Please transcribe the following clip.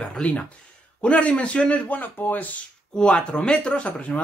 Berlina. Con unas dimensiones, bueno, pues 4 metros aproximadamente.